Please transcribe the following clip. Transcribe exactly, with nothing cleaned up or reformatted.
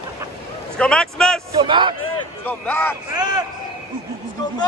Let's go, Maximus! Let's go, Max! Let's go, Max! Max! Let's go, Max!